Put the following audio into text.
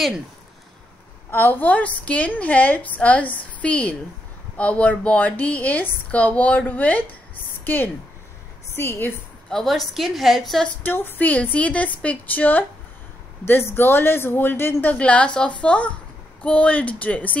Skin. Our skin helps us feel. Our body is covered with skin. See, if our skin helps us to feel. See this picture. This girl is holding the glass of a cold drink. See,